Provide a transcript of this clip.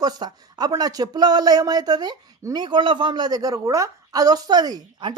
వస్తా. అప్పుడు నా చెప్పుల వల్ల ఏమవుతుంది, నీ కోళ్ళ ఫామ్ల దగ్గర కూడా అది వస్తుంది. అంటే.